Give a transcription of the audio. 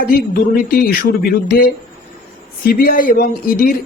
একাধিক দুর্নীতি ইস্যুর বিরুদ্ধে সিবিআই এবং ইডির।